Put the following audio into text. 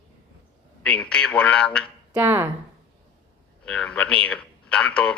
วิ่งที่บนล่าง จ้า เออ บัดนี้ก็ตามตัว